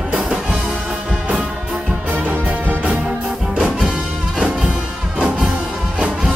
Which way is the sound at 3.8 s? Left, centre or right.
Right.